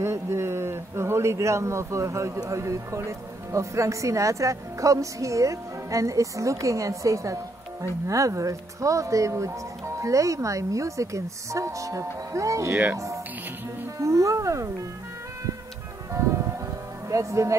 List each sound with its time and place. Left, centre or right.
0.0 s speech: right
13.9 s music: right
16.1 s music: right
17.1 s speech: right